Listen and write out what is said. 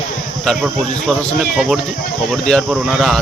তারপর পুলিশ প্রশাসনে খবর দিই। খবর দেওয়ার পর ওনারা।